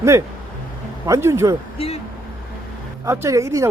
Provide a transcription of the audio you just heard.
네. 완전 좋아요. 1. 앞자리가 1이냐고.